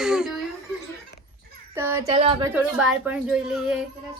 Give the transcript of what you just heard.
તો ચલો, આપણે થોડું બહાર પણ જોઈ લઈએ.